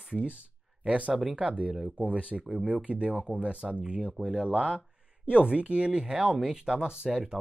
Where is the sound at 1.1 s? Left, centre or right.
Right.